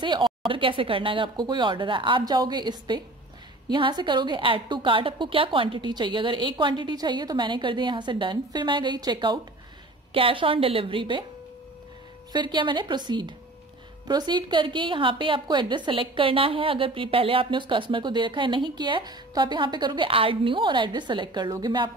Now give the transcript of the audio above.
Order कैसे करना है, अगर आपको कोई ऑर्डर है, आप जाओगे इस पे, यहाँ से करोगे add to cart. आपको क्या क्वांटिटी चाहिए, अगर एक क्वांटिटी चाहिए तो मैंने कर दिया यहाँ से डन। फिर मैं गई checkout, cash on delivery पे, फिर क्या मैंने प्रोसीड करके यहाँ पे आपको एड्रेस सेलेक्ट करना है। अगर पहले आपने उस कस्टमर को दे रखा है, नहीं किया है तो आप यहाँ पे करोगे ऐड न्यू और एड्रेस सेलेक्ट कर लोगे। मैं आपको